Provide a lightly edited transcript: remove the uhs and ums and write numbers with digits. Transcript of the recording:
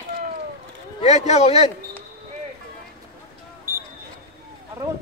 Bien, Thiago, bien.